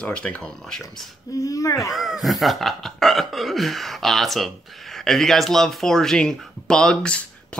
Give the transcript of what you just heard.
Or stinkhorn mushrooms? Morels. Awesome. If you guys love foraging bugs,